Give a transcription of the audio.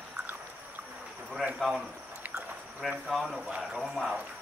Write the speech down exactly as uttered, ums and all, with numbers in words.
Kupuran kauno. Kupuran kauno ba Roma.